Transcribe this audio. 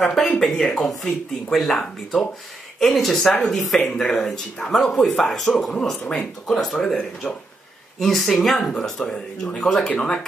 Per impedire conflitti in quell'ambito è necessario difendere la laicità, ma lo puoi fare solo con uno strumento, con la storia delle religioni, insegnando la storia delle religioni, cosa che non accade.